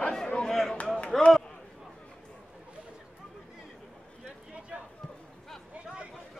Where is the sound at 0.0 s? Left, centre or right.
Centre.